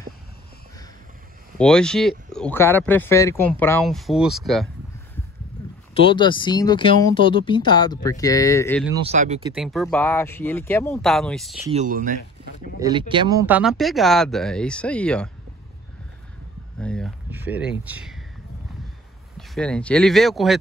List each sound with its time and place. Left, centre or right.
1.6 s speech: centre
5.9 s speech: centre
9.0 s speech: right
9.6 s speech: centre
11.7 s speech: right
12.7 s speech: centre
16.8 s speech: centre
19.3 s speech: centre